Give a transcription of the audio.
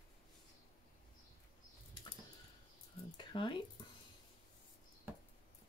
Okay.